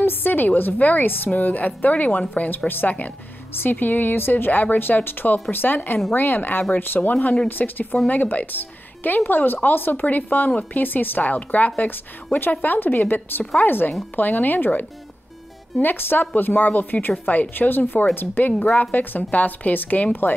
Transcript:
SimCity was very smooth at 31 frames per second. CPU usage averaged out to 12% and RAM averaged to 164 megabytes. Gameplay was also pretty fun with PC-styled graphics, which I found to be a bit surprising playing on Android. Next up was Marvel Future Fight, chosen for its big graphics and fast-paced gameplay.